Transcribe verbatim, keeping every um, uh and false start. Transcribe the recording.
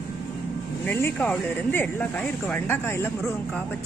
நெல்லிக்காவுல இருந்து எல்லா காயும் இருக்குது. வெண்டைக்காயில் முருங்கக்காய், பச்சை.